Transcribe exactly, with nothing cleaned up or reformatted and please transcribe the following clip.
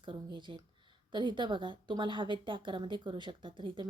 करून घ्यायचे आहेत. तर इथं बघा, तुम्हाला हवेत त्या आकारामध्ये करू शकता. तर इथं.